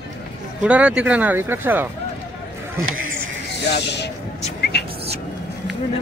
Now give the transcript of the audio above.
कुठं रे तिकडे ना, इकडे कशाला?